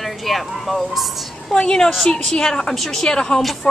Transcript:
Energy at most. Well, you know, she had, I'm sure she had a home before.